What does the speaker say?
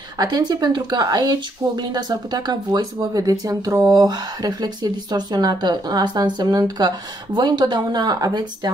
Atenție, pentru că aici cu oglinda s-ar putea ca voi să vă vedeți într-o reflexie distorsionată, asta însemnând că voi întotdeauna aveți teamă.